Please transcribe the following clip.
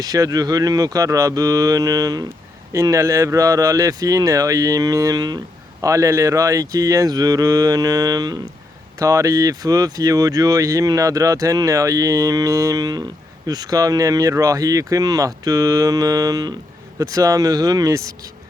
Yeşhedühül mukarrabun. İnnel ebrara lefî ne'im. Alel eraiki yenzurun. Tarifu fi vucuhihim nadraten ne'im. Yuskavne min rahikim mahtum. Hıtamuhu misk.